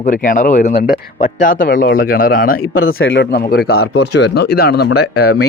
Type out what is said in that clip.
നമുക്കൊരു കിണർ വരുന്നുണ്ട്. വറ്റാത്ത വെള്ളമുള്ള കിണറാണ്. ഇപ്പുറത്തെ സൈഡിലോട്ട് നമുക്കൊരു കാർ പോർച്ച് വരുന്നു. ഇതാണ് നമ്മുടെ മെയിൻ.